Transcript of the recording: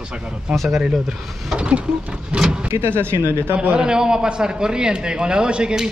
Vamos a sacar el otro. ¿Qué estás haciendo? Le está Bueno, ahora le vamos a pasar corriente con la Dodge que viste.